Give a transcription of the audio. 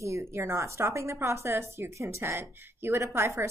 You're not stopping the process, you're content. You would apply for a